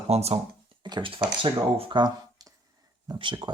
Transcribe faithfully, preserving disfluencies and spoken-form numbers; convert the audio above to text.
Pomocą jakiegoś twardszego ołówka, na przykład.